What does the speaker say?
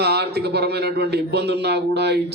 ఆర్థిక పరమైనటువంటి ఇబ్బంది ఉన్నా కూడా.